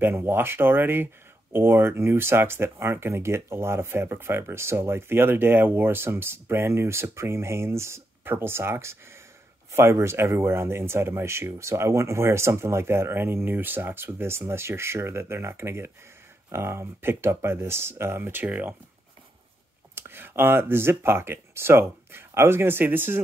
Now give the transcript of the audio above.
been washed already, or new socks that aren't going to get a lot of fabric fibers. So like the other day I wore some brand new Supreme Hanes purple socks, fibers everywhere on the inside of my shoe. So I wouldn't wear something like that or any new socks with this unless you're sure that they're not going to get picked up by this material. The zip pocket. So I was going to say this isn't